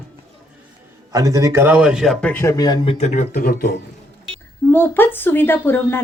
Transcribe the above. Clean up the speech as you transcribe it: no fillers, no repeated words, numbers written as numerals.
आणि त्यांनी करावं अशी अपेक्षा मी या निमित्ताने व्यक्त करतो. मोफत सुविधा पुरवणार.